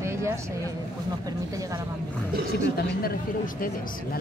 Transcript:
Ellas pues nos permite llegar a más mujeres. Sí, pero también me refiero a ustedes, la